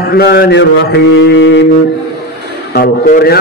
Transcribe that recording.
الرحمن الرحيم. القارعة.